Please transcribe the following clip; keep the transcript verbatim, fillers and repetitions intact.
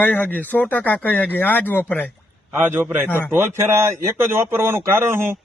કહી હગી, સો ટકા કહી હગી, આ જ વપરાય. આ જ વપરાય. તો ટોલ ફેરા એક જ વાપરવાનું કારણ હું?